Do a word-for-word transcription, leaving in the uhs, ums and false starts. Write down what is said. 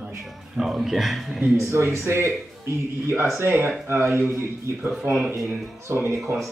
Sure. Okay. Yes. So you say you, you are saying uh, you, you you perform in so many concerts.